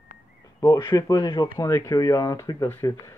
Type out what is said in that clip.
Bon, je fais pause et je reprends dès qu'il y a un truc parce que.